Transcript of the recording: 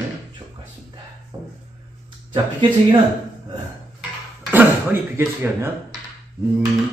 좋을 것 같습니다. 자, 비껴치기는 흔히 비껴치기 하면